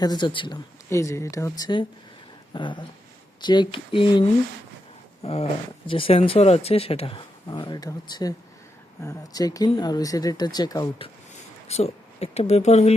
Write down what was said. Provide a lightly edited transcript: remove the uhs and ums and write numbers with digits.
দেখাতে চাচ্ছিলাম। এই যে এটা হচ্ছে চেক ইন যে সেন্সর আছে সেটা, এটা হচ্ছে চেক ইন আর ওই সাইডে একটা check out. So একটা ব্যাপার হলো।